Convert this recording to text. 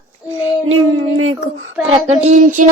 మేము మీకు ప్రకటించిన.